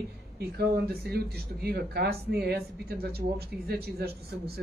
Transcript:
I kao onda se ljuti što knjiga kasni, a ja se pitam da će uopšte izaći, zašto sam mu sve.